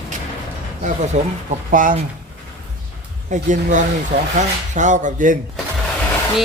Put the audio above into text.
แล้วผสมกับฟาง ให้กินวันหนึ่งสองครั้งเช้ากับเย็น มี